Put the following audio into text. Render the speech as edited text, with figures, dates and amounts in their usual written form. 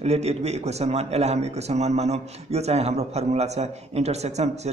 Let it be equation 1। यसलाई हामी equation 1 मानौँ। यो चाहिँ हाम्रो फर्मुला छ, इन्टरसेक्सन।